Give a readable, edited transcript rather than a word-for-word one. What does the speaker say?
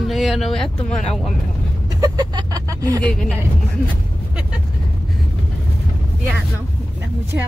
No, yo no voy a tomar agua mejor. Ni venía tomando. Ya no, la mucha.